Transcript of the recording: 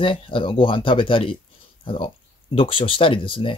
ね、ご飯食べたり、読書したりですね。